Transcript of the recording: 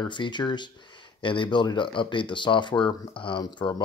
Features and the ability to update the software for a